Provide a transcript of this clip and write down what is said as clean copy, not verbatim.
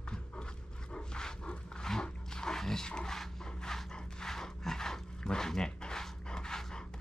よし。はい、気持ちいいね。